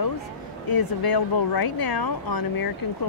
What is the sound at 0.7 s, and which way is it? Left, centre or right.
Speech, left.